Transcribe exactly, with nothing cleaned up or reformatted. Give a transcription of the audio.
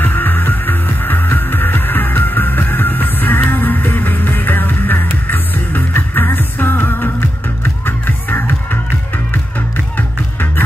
사랑 때문에 내가 엄마 가슴이 아파서.